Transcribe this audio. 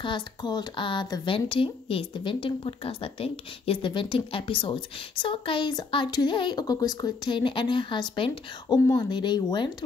Called The Venting. Yes, The Venting podcast, I think. Yes, The Venting episodes. So guys, today Gogo Skhotheni and her husband Monde, they went